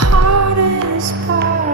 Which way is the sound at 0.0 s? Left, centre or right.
Right.